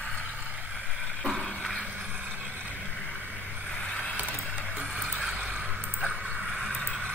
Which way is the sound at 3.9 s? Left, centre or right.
Left.